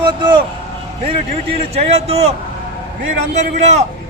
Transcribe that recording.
వద్దు, మీరు డ్యూటీలు చేయొద్దు, మీరందరూ కూడా.